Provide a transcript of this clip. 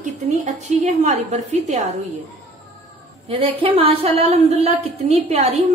कितनी अच्छी ये हमारी बर्फी तैयार हुई है। ये देखें माशाअल्लाह अल्हम्दुलिल्लाह कितनी प्यारी।